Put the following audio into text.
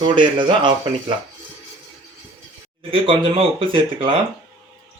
சூடு ஏறினதும் ஆஃப் பண்ணிக்கலாம். இதுக்கு கொஞ்சமாக உப்பு சேர்த்துக்கலாம்.